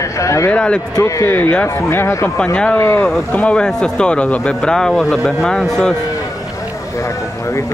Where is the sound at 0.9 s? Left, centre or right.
Left.